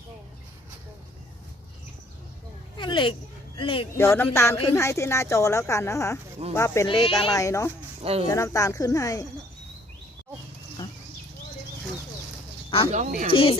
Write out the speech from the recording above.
เลข เดี๋ยวน้ำตาลขึ้นให้ที่หน้าจอแล้วกันนะคะ ว่าเป็นเลขอะไรเนาะ เออ เดี๋ยวน้ำตาลขึ้นให้อ่ะชี้